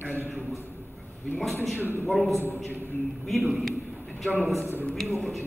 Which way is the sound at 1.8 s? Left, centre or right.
Right.